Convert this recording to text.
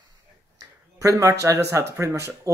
Pretty much, I just had to pretty much.